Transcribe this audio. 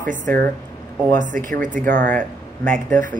Officer or security guard McDuffie.